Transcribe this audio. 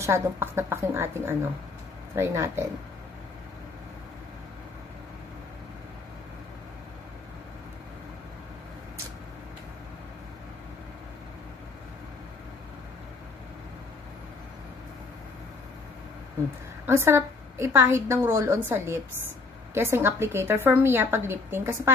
Masyadong pak na pak yung ating ano. Try natin. Ang sarap ipahid ng roll-on sa lips kaysa yung applicator. For me, pag lip tint. Kasi